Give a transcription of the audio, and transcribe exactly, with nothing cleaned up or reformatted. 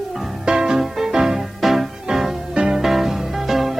(no speech)